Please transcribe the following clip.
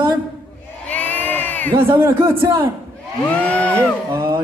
Time? You guys having a good time? Yeah.